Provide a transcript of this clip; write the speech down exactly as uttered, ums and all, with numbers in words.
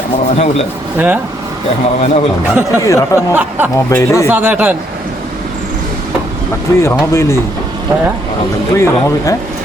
ക്യാമറമാനാവൂല. ഏ? ക്യാമറമാനാവൂല. Mobile. പ്രസാദേട്ടൻ. Clear mobile. ഏ? Clear mobile. ഏ.